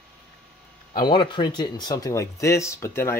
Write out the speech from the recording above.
I want to print it in something like this, but then I